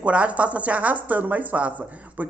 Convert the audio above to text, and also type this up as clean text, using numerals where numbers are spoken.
Coragem, faça se arrastando, mas faça. Porque